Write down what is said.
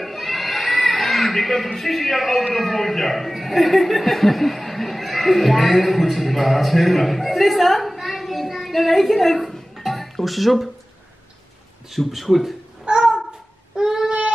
Ik ben precies een jaar ouder dan vorig jaar. Heel goed, Sinterklaas. Heel goed. Tristan, dan weet je het. Hoe is de soep? De soep is goed.